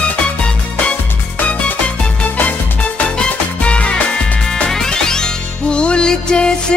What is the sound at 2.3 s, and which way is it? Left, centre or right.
Music, left.